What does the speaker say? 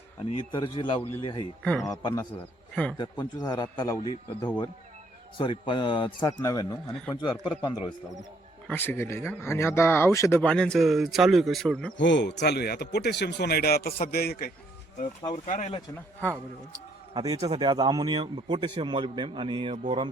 आणि इतर जी लावलेली आहे 50,000, त्यात 25,000 आता लावली धवल, सॉरी, 6099 आणि 25,000 परत 15 वेळेस लावली. असं केलंय का? आणि आता औषध पाण्याचं चालू आहे का सोडणं? हो, चालू आहे. आता पोटॅशियम सोनाईड आता सध्या एक आहे, फ्लावर काढायलाच आहे ना. हा, बरोबर. आता याच्यासाठी आज ammonium, potassium molybdenum आणि बोरॉन.